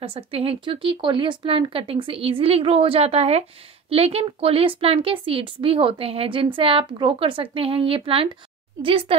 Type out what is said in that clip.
कर सकते हैं, क्योंकि coleus plant cutting से इजीली ग्रो हो जाता है। लेकिन कोलियस प्लांट के सीड्स भी होते हैं जिनसे आप ग्रो कर सकते हैं ये प्लांट। जिस तरह।